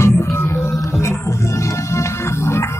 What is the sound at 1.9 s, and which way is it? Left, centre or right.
Music, left.